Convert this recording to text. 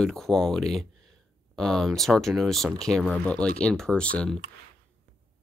Quality. It's hard to notice on camera, but like in person,